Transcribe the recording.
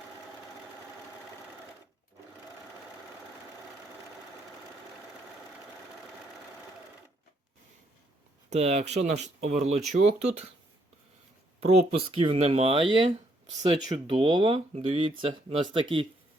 Так, що наш оверлочок тут? Пропусків немає. Все чудово. Дивіться, у нас такий.